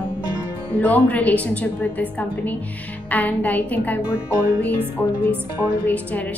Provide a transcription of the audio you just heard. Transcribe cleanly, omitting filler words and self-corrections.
long relationship with this company, and I think I would always, always, always cherish.